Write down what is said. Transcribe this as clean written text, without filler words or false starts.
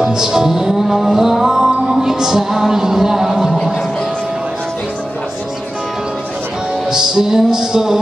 It's been a long time now since the